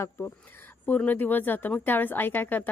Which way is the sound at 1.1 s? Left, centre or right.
Left.